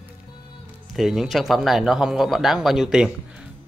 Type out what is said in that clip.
Thì những sản phẩm này nó không có đáng bao nhiêu tiền.